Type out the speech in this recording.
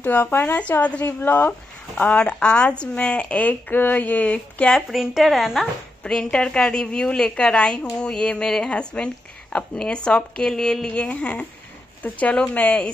To Aparna Chaudhary blog. और आज मैं एक ये क्या प्रिंटर है ना, प्रिंटर का रिव्यू लेकर आई हूँ। ये मेरे हस्बैंड अपने शॉप के लिए लिए हैं। तो चलो मैं।